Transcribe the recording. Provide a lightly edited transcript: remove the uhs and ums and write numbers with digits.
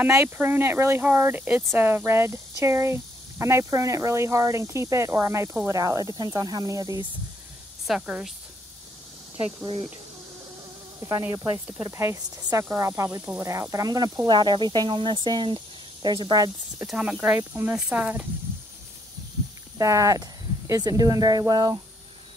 I may prune it really hard. It's a red cherry. I may prune it really hard and keep it, or I may pull it out. It depends on how many of these suckers take root. If I need a place to put a paste sucker, I'll probably pull it out. But I'm going to pull out everything on this end. There's a Brad's Atomic Grape on this side that isn't doing very well.